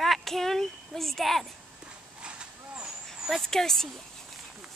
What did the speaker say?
Raccoon was dead. Let's go see it.